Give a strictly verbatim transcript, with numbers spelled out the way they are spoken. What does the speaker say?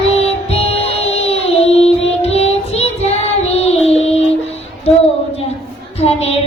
রেখেছি যারে দো জাহানের।